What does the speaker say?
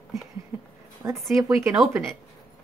Let's see if we can open it.